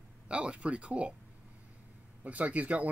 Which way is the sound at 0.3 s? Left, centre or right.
Centre.